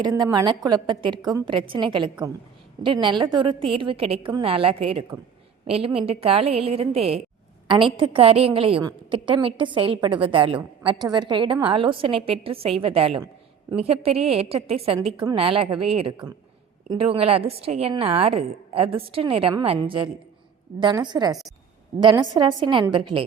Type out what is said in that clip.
இருந்த மனக்குழப்பத்திற்கும் பிரச்சனைகளுக்கும் இன்று நல்லதொரு தீர்வு கிடைக்கும் நாளாக இருக்கும். மேலும் இன்று காலையிலிருந்தே அனைத்து காரியங்களையும் திட்டமிட்டு செயல்படுவதாலும் மற்றவர்களிடம் ஆலோசனை பெற்று செய்வதாலும் மிகப்பெரிய ஏற்றத்தை சந்திக்கும் நாளாகவே இருக்கும். இன்று உங்கள் அதிர்ஷ்ட எண் 6, அதிர்ஷ்ட நிறம் மஞ்சள். தனுசு ராசி. தனுசு ராசி நண்பர்களே.